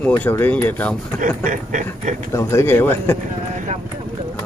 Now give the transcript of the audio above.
Mua sầu riêng về trồng. Trồng thử nghiệm rồi. Trồng chứ không được.